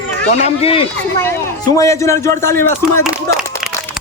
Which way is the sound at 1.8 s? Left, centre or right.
Centre.